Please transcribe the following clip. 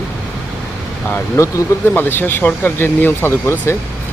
আর নতুন করে যে মালয়েশিয়ার সরকার যে নিয়ম চালু করেছে,